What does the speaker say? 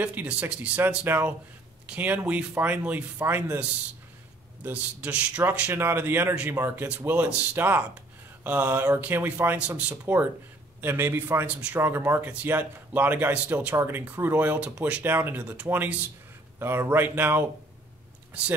50 to 60 cents now. Can we finally find this destruction out of the energy markets? Will it stop? Or can we find some support and maybe find some stronger markets yet? A lot of guys still targeting crude oil to push down into the 20s. Right now,